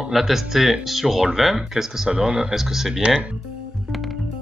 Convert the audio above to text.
La tester sur Roll20. Qu'est-ce que ça donne? Est-ce que c'est bien?